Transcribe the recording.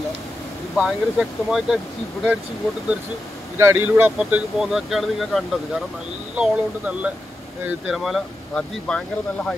ഇത് ഭയങ്കര ശക്തമായിട്ട് അടിച്ച് ഇവിടെ അടിച്ച് ഇങ്ങോട്ടും തെറിച്ച് ഇതിന്റെ അടിയിലൂടെ അപ്പുറത്തേക്ക് പോകുന്നതൊക്കെയാണ് നിങ്ങൾ കണ്ടത്. കാരണം നല്ല ഓളമുണ്ട്, നല്ല തിരമാല ഭയങ്കര നല്ല ഹൈ.